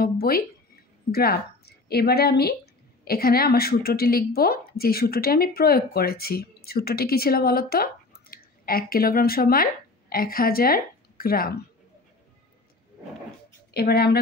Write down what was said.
90 গ্রাম। এবারে আমি এখানে আমার সূত্রটি লিখব, যে সূত্রটি আমি প্রয়োগ করেছি। সূত্রটি কী ছিল বলতো? 1 কিলোগ্রাম সমান 1000 গ্রাম। এবারে আমরা